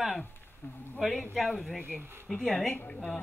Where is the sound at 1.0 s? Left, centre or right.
Centre.